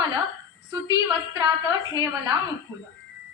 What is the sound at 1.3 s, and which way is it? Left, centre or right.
A woman's voice, centre.